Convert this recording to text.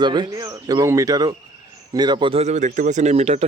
যাবে এবং মিটারও নিরাপদ হয়ে যাবে। দেখতে পাচ্ছেন এই মিটারটা।